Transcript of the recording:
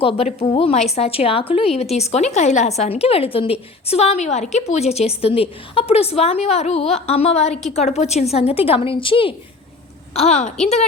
కొబ్బరి పువ్వు, మైసాచి ఆకులు ఇవి తీసుకొని కైలాసానికి వెళుతుంది. స్వామివారికి పూజ చేస్తుంది. అప్పుడు స్వామివారు అమ్మవారికి కడుపు వచ్చిన సంగతి గమనించి, ఇంతగా.